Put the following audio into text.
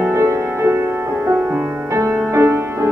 (no speech)